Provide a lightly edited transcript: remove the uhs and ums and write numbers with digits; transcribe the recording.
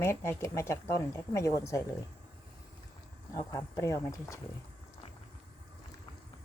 ม็ดยายเก็บมาจากต้นยายก็มาโยนใส่เลย เอาความเปรี้ยวมาเฉยๆ